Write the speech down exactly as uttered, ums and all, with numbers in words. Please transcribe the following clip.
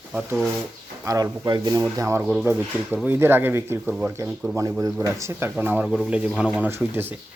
হয়তো আর অল্প কয়েকদিনের মধ্যে আমার গরুটা বিক্রি করবো, ঈদের আগে বিক্রি করবো আর কি। আমি কোরবানি পর্যন্ত রাখছি, তার কারণ আমার গরুগুলো যে ঘন ঘন শুইতেছে।